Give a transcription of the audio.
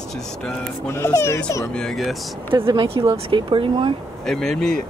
It's just one of those days for me, I guess. Does it make you love skateboarding more? It made me